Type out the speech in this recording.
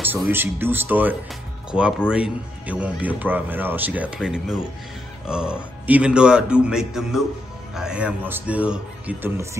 So if she do start cooperating, it won't be a problem at all. She got plenty of milk. Even though I do make them milk, I am gonna still get them to feed.